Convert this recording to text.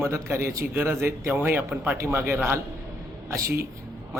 मदत कार्याची गरज आहे तेव्हाही आपण पाठीमागे राहाल अशी.